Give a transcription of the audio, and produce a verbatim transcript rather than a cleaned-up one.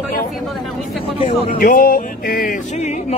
Yo, eh, sí, no.